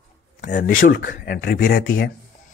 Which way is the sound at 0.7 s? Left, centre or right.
Left.